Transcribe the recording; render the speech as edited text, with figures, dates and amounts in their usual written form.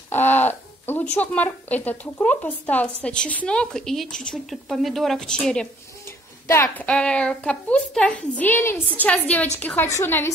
Лучок, этот укроп остался, чеснок и чуть-чуть тут помидорок черри. Так, капуста, зелень. Сейчас, девочки, хочу навести.